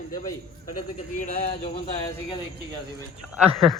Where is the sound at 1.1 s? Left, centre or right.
Centre.